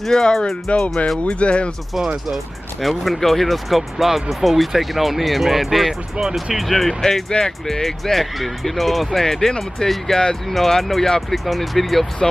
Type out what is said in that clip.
You already know, man. We just having some fun, so man, we're gonna go hit us a couple blocks before we take it on in, man. Then respond to TJ. Exactly. You know what I'm saying? Then I'm gonna tell you guys, you know, I know y'all clicked on this video for some